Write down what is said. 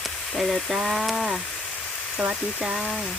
ไปแล้วจ้า สวัสดีจ้า